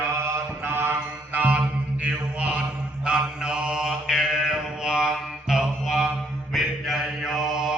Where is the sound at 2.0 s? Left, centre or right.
Centre.